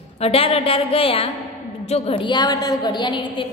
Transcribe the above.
18 18 ગયા. જો ઘડિયા આવડતા તો ઘડિયાની રીતે.